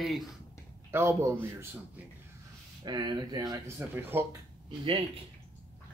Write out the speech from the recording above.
Elbow me or something. And again, I can simply hook, yank.